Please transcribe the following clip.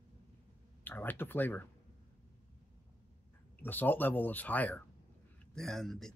I like the flavor. The salt level is higher than